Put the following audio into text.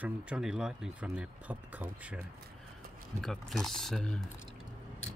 From Johnny Lightning from their pop culture, we got this.